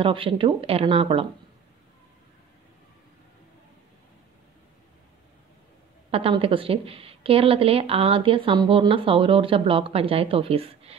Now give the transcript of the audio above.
Option 2 Ernakulam. പത്താമത്തെ question, കേരളത്തിലെ ആദ്യ സമ്പൂർണ്ണ സൗരോർജ്ജ ബ്ലോക്ക് പഞ്ചായത്ത് ഓഫീസ്.